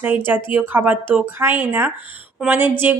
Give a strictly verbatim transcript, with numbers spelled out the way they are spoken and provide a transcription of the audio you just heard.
জাতীয় খাবার তো খাই না, মানে যে।